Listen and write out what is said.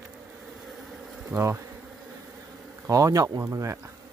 Rồi. Có nhộng rồi mọi người ạ.